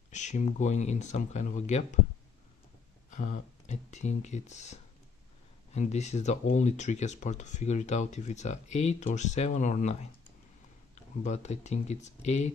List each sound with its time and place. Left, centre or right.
0.1 s speech: left
3.1 s speech: left
11.2 s speech: left